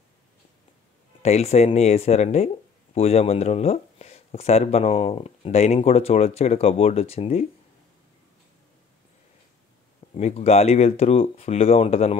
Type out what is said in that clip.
Tiles అవన్నీ వేసారండి పూజా మందిరంలో. ఒకసారి మనం డైనింగ్ కూడా చూడొచ్చు. ఇక్కడ కబోర్డ్ వచ్చింది. మీకు గాలి వెలుతురు ఫుల్గా ఉంటుంది.